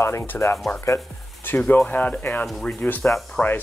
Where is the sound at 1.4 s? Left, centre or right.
Left.